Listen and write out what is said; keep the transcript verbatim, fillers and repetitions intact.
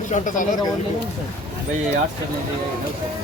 भाई, आठ सौ नहीं.